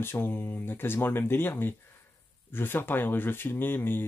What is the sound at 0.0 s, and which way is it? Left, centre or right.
Speech, left.